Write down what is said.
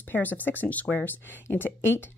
Pairs of 6-inch squares into 8